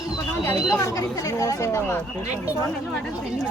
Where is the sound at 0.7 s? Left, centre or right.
Left.